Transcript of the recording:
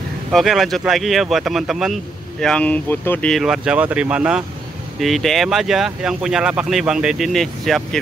Oke, lanjut lagi ya buat teman-teman yang butuh di luar Jawa atau di mana, di DM aja yang punya lapak nih Bang Dedi nih, siap.